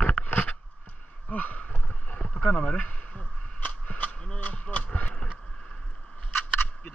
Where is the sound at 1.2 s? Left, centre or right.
Left.